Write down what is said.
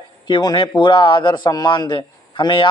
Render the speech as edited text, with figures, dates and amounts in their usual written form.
कि उन्हें पूरा आदर सम्मान दें। हमें।